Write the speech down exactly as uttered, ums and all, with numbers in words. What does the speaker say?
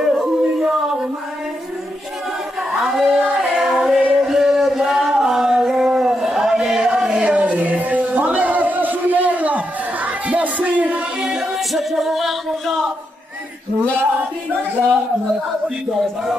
Allez, allez, allez, allez, allez, allez. On est. Merci. Je te remercie. La, la, la, la.